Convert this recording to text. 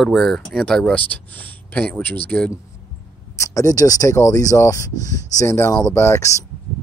Hardware anti-rust paint, which was good. I did just take all these off, sand down all the backs.